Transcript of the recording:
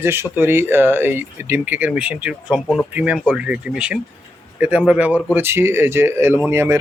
নিজস্ব তৈরি এই ডিম কেকের মেশিনটির সম্পূর্ণ প্রিমিয়াম কোয়ালিটির একটি মেশিন। এতে আমরা ব্যবহার করেছি এই যে অ্যালুমিনিয়ামের।